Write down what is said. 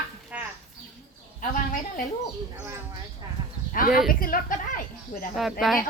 ค่ะ เอาวางไว้นั่นแหละลูก เอาวางไว้ค่ะ เอาไปขึ้นรถก็ได้ ไปไป